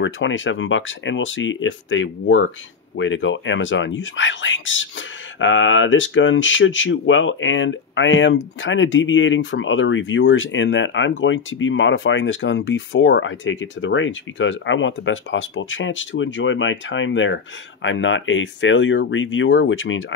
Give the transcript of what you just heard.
Were 27 bucks, and we'll see if they work. Way to go, Amazon. Use my links. This gun should shoot well, and I am kind of deviating from other reviewers in that I'm going to be modifying this gun before I take it to the range because I want the best possible chance to enjoy my time there. I'm not a failure reviewer, which means